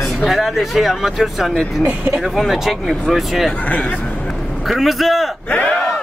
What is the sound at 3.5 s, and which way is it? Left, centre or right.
Speech, left.